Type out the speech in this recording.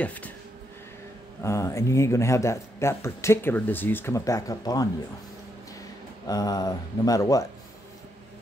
Gift. And you ain't going to have that particular disease coming back up on you, no matter what.